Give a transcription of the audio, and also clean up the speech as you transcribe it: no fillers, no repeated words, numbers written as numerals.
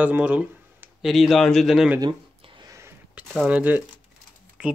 Marul. Eriği daha önce denemedim. Bir tane de.